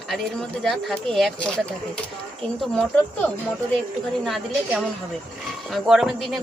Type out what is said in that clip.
আর এর মধ্যে যা থাকে এক ফোঁটা থাকে, কিন্তু মটর তো মটরে একটুখানি না দিলে কেমন হবে। গরমের দিনে।